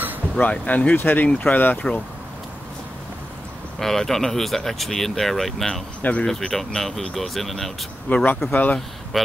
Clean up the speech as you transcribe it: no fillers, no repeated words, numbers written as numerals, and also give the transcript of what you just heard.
Right, and who's heading the Trilateral? Well, I don't know who's actually in there right now, because we don't know who goes in and out. The Rockefeller? Well,